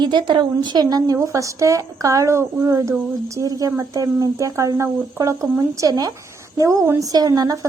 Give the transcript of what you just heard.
ಇದೇ ಥರ ಹುಣಸೆ ಹಣ್ಣನ್ನು ನೀವು ಫಸ್ಟೇ ಕಾಳು, ಇದು ಜೀರಿಗೆ ಮತ್ತು ಮೆಂತ್ಯ ಕಾಳನ್ನ ಹುರ್ಕೊಳ್ಳೋಕ್ಕೂ ಮುಂಚೆನೇ ನೀವು ಹುಣಸೆ ಹಣ್ಣನ್ನು.